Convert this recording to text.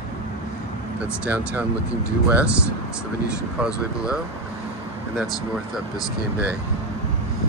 That's downtown looking due west. It's the Venetian Causeway below, and that's north up Biscayne Bay.